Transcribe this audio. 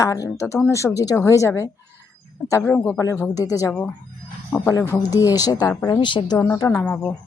আর ততক্ষণে সবজিটা হয়ে যাবে। তারপরে আমি গোপালের ভোগ দিতে যাব। গোপালের ভোগ দিয়ে এসে তারপরে আমি সেদ্ধ অন্নটা নামাবো।